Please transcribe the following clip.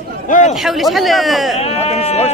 هاد الحولي شحال؟